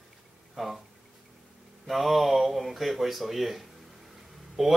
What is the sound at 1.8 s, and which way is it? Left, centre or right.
Speech, centre.